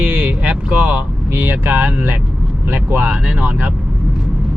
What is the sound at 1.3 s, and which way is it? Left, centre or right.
Speech, right.